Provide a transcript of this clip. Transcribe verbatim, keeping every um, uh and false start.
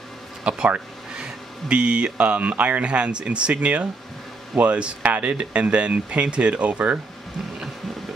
Apart. The um, Iron Hands insignia was added and then painted over. A little bit.